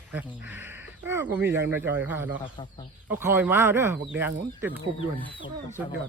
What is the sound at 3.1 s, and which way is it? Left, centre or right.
Speech, centre.